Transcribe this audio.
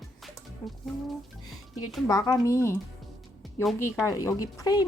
그리고 이게 좀 마감이 여기 프레임.